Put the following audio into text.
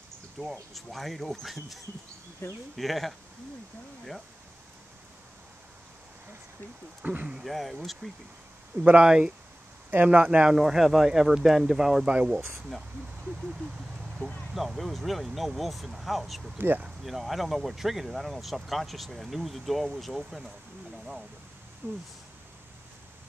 The door was wide open. Really? Yeah. Oh my God. Yeah. That's creepy. Yeah, it was creepy. But I am not now, nor have I ever been devoured by a wolf. No. No, there was really no wolf in the house. But Yeah. You know, I don't know what triggered it. I don't know if subconsciously I knew the door was open or I don't know. But.